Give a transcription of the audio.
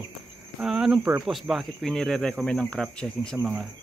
Anong purpose? Bakit ko inire-recommend ang crop checking sa mga